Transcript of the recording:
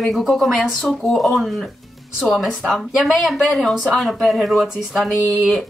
Niin koko meidän suku on Suomesta. Ja meidän perhe on se ainoa perhe Ruotsista, niin.